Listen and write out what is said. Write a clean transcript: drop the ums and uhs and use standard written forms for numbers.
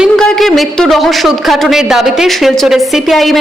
জুবিন গার্গের মৃত্যুর রহস্য উদ্ঘাটনের দাবিতে শিলচরের সিপিআইএম।